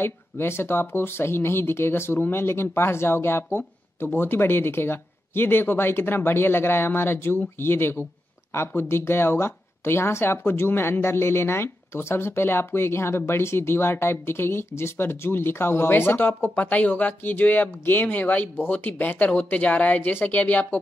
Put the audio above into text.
वैसे तो आपको सही नहीं दिखेगा शुरू में, लेकिन पास जाओगे आपको तो बहुत ही बढ़िया दिखेगा। ये देखो भाई कितना बढ़िया लग रहा है हमारा जू, ये देखो आपको दिख गया होगा। तो यहाँ से आपको जू में अंदर ले लेना है। तो सबसे पहले आपको एक यहाँ पे बड़ी सी दीवार टाइप दिखेगी जिस पर जू लिखा हुआ होगा। वैसे तो आपको पता ही होगा कि जो ये अब गेम है भाई बहुत ही बेहतर होते जा रहा है। जैसा कि अभी आपको